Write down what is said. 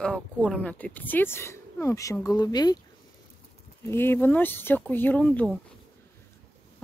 Кормят и птиц, ну, в общем, голубей. И выносят всякую ерунду.